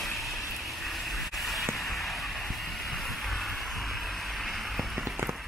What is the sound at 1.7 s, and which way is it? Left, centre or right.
Vehicle, centre.